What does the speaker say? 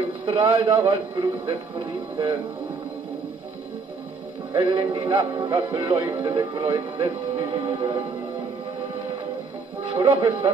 Strahlt auch als Gruß des Friedens, hell in die Nacht das leuchtende Kreuz des Südens. Schroff ist das.